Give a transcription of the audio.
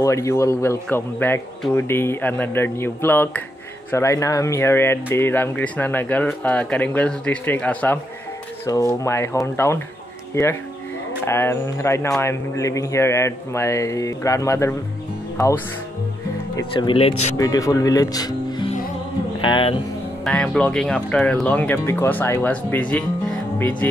Are you all? Welcome back to the another new vlog. So right now I'm here at the Ramkrishna Nagar, Karimganj district, Assam. So my hometown here, and right now I'm living here at my grandmother house. It's a village, beautiful village, and I am vlogging after a long gap because I was busy.